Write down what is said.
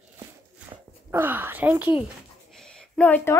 Oh, thank you. No, don't.